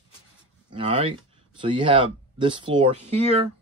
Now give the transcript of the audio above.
All right, so you have this floor here.